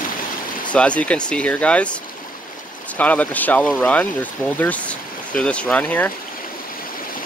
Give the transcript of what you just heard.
So as you can see here, guys, it's kind of like a shallow run. There's boulders through this run here.